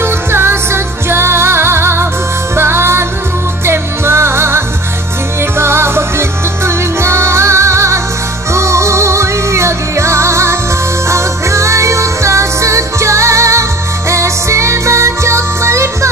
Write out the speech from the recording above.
Ta sadyang panunuteman, di ka bagitutulngan, tuy agiat, agrayo ta sadyang, ese majak.